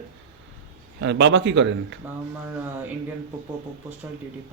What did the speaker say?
বাবা কি করেন? বাবা আমার Indian postal duty.